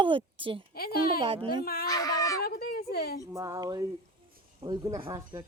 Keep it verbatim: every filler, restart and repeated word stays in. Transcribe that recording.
হচ্ছে, কোনটা বাদ নেই। মা ওই ওইখানে হাঁস।